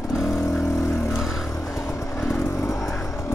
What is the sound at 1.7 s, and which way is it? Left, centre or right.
Vehicle, left.